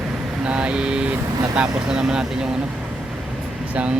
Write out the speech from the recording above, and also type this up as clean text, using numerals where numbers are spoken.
Natapos na naman natin yung ano, isang